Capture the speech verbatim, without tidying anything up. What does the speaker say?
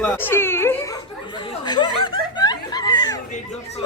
খুশি।